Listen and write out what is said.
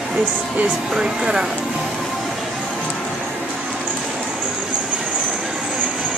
This is Purikura.